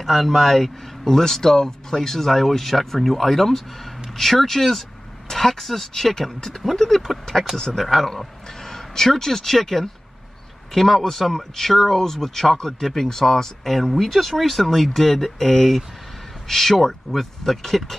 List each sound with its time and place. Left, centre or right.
0.0 s speech: centre
7.5 s speech: centre
7.8 s speech: centre